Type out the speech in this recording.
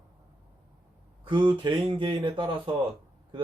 그 개인 개인에 따라서.